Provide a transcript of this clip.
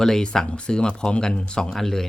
ก็เลยสั่งซื้อมาพร้อมกัน 2 อันเลย